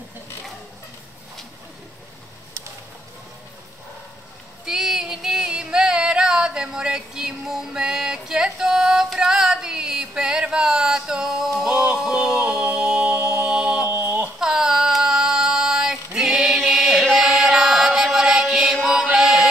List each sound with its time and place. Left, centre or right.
4.6 s female singing: centre
13.8 s a sound: right
14.4 s child singing: centre
18.9 s mantra: centre